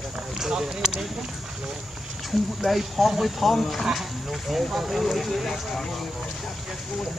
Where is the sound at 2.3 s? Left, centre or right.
Centre.